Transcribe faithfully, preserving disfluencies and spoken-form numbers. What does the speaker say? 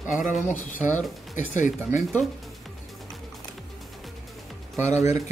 Ahora vamos a usar este aditamento para ver qué